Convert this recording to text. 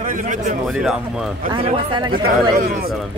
اسمه وليد عمار. أهلا وسهلا يا حاج وليد. أهلا وسهلا.